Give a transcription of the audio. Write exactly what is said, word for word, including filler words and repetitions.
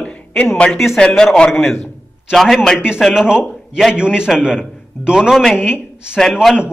in multicellular organism. चाहे multicellular हो या यूनिसेलुलर, दोनों में ही सेल वॉल।